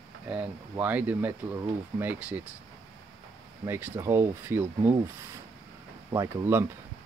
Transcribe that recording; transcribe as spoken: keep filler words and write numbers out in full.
And why the metal roof makes it makes the whole field move like a lump.